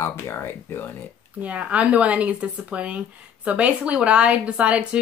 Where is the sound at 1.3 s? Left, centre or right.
Centre.